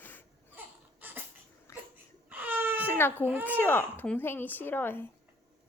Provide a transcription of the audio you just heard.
순아, 공 치워. 동생이 싫어해.